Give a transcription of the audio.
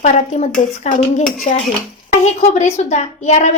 परातीमध्येच काढून घ्यायचे आहे. हे खोबरे सुद्धा या रव्या.